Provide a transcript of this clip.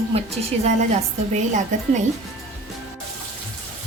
मच्छी शिजायला जास्त वेळ लागत नाही.